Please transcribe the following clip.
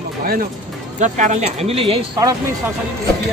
भएन। जस कारणले हामीले यही सडकमै सरसरी।